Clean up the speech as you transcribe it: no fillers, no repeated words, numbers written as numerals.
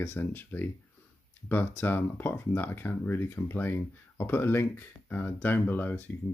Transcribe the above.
Essentially. But apart from that, I can't really complain. I'll put a link down below so you can